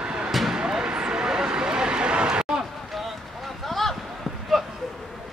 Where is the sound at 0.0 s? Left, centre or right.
Right.